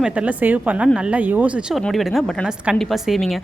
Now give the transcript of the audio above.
மெத்தடில் சேவ் பண்ணலாம் நல்லா யோசிச்சு ஒரு முடிவெடுங்க. பட் ஆனால் கண்டிப்பாக சேவிங்க.